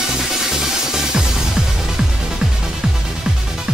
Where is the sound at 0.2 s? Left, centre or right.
Centre.